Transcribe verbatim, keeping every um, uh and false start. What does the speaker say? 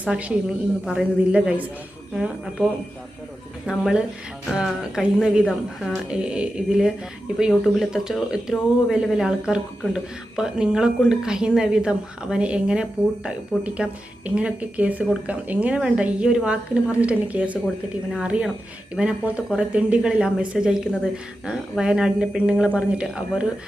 സാക്ഷി എന്ന് പറയുന്നതില്ല ഗൈസ്. അപ്പോൾ നമ്മൾ കഴിയുന്ന വിധം ഇതിൽ ഇപ്പോൾ യൂട്യൂബിൽ എത്രയോ എത്രയോ വില വില ആൾക്കാർക്കൊക്കെ ഉണ്ട്. അപ്പോൾ നിങ്ങളെ കൊണ്ട് കഴിയുന്ന വിധം അവനെ എങ്ങനെ പൂട്ട പൂട്ടിക്കാം, എങ്ങനെയൊക്കെ കേസ് കൊടുക്കാം, എങ്ങനെ വേണ്ട ഈ ഒരു വാക്കിന് പറഞ്ഞിട്ട് തന്നെ കേസ് കൊടുത്തിട്ട് ഇവനെ അറിയണം. ഇവനെ പോലത്തെ കുറേ തെണ്ടികളിലാണ് മെസ്സേജ് അയക്കുന്നത് വയനാടിന്റെ പെണ്ണുങ്ങളെ പറഞ്ഞിട്ട് അവർ.